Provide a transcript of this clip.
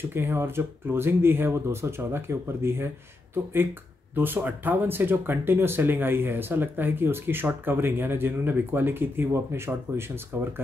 चुके हैं और जो क्लोजिंग दी है वो 214 के ऊपर दी है। तो एक 258 से जो कंटिन्यूस सेलिंग आई है, ऐसा लगता है कि उसकी शॉर्ट कवरिंग यानी जिन्होंने बिकवाली की थी वो अपने short positions cover कर।